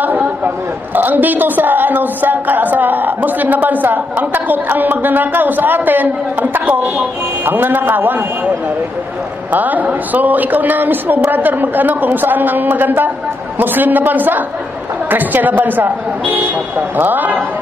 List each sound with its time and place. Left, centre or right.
0.9 s a woman's voice: right
9.5 s a woman's voice: right